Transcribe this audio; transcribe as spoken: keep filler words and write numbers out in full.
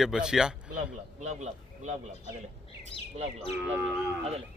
ये बछिया। गुलाब गुलाब गुलाब गुलाब गुलाब गुलाब अदले गुलाब गुलाब गुलाब गुलाब अदले।